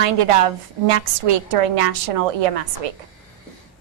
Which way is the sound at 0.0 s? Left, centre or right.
Right.